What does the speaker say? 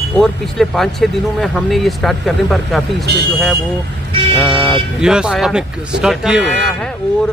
और पिछले 5-6 दिनों में हमने ये स्टार्ट करने पर काफ़ी इसमें जो है वो आपने स्टार्ट किए हुए है और।